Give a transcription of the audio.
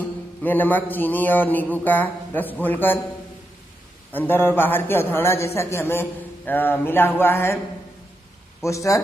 में नमक, चीनी और नींबू का रस घोलकर अंदर और बाहर की अवधारणा जैसा कि हमें मिला हुआ है पोस्टर।